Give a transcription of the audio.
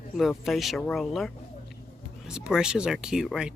Little facial roller. These brushes are cute right